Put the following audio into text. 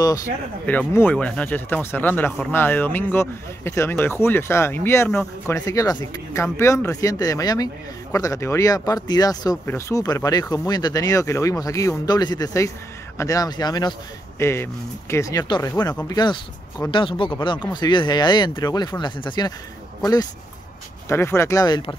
Todos, pero muy buenas noches. Estamos cerrando la jornada de domingo, este domingo de julio, ya invierno, con Ezequiel Rasic, campeón reciente de Miami, cuarta categoría, partidazo, pero súper parejo, muy entretenido, que lo vimos aquí, un doble 7-6 ante nada más y nada menos que el señor Torres. Bueno, contanos un poco, perdón, cómo se vio desde ahí adentro, cuáles fueron las sensaciones, cuál es, tal vez fue la clave del partido.